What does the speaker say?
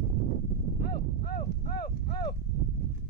Oh, oh, oh, oh.